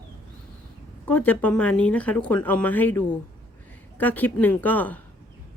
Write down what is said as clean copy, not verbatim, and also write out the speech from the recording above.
ก็จะประมาณนี้นะคะ ทุกคนเอามาให้ดู ก็คลิปหนึ่งก็